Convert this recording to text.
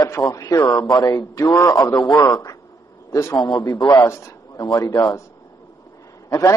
Forgetful hearer, but a doer of the work, this one will be blessed in what he does. If any